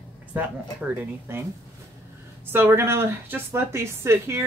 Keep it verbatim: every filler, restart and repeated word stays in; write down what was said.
'cause that won't hurt anything. So we're gonna just let these sit here.